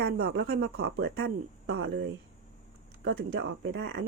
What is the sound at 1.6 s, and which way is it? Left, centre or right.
Speech, right.